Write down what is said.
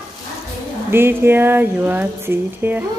Đi thia vừa chỉ thia.